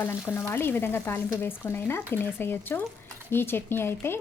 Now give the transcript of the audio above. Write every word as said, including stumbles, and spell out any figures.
అనుకున్న వాళ్ళు ఈ విధంగా తాలింపు వేసుకుని అయినా తినేసేయచ్చు. ఈ చట్నీ అయితే.